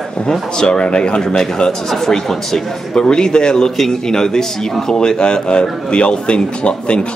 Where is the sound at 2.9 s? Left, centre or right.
Left.